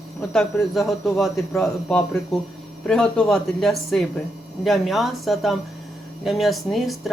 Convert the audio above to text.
Отак заготувати паприку, приготувати для себе, для м'яса, там, для м'ясних страв.